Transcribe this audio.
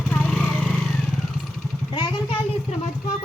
Dragon కాయలు తీసుకురా, మర్చిపోకు.